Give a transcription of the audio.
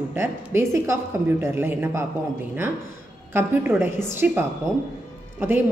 Basic of கம்ப்யூட்டரில் என்ன பார்ப்போம் அப்படின்னா கம்ப்யூட்டரோட ஹிஸ்ட்ரி பார்ப்போம். அதே